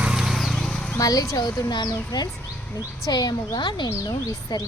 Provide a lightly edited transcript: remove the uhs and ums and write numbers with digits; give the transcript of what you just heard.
మళ్ళీ చదువుతున్నాను ఫ్రెండ్స్. నిశ్చయముగా నిన్ను.